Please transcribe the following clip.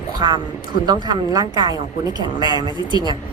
ความคุณต้องทำร่างกายของคุณให้แข็งแรงนะที่จริงอะ